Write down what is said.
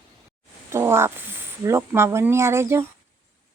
તો આપ બ્લોગમાં બન્યા રહેજો.